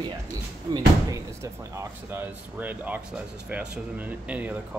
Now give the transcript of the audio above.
Yeah, I mean, the paint is definitely oxidized. Red oxidizes faster than any other color.